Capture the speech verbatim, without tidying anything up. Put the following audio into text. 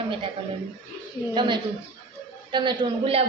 ટમેટા કલરનું, ટમેટું ટમેટું ને ગુલાબ.